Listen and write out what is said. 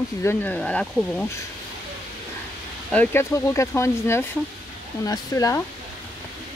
Qui donne à l'acrobranche. 4,99 €. On a ceux-là.